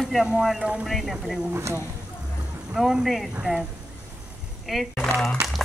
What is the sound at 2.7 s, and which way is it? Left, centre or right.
Speech, centre.